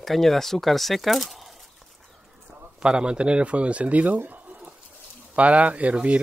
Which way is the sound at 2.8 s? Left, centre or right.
Centre.